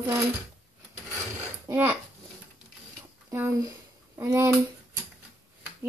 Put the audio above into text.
Them. Yeah. And then.